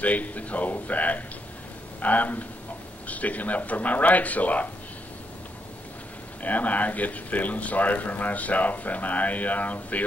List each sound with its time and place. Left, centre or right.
0.0 s speech: left
6.4 s speech: left